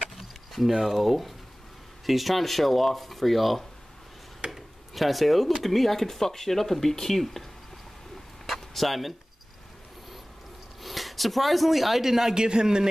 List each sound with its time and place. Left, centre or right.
0.1 s a sound: centre
2.0 s speech: centre
8.5 s speech: centre
10.8 s speech: centre
12.4 s a man's voice: right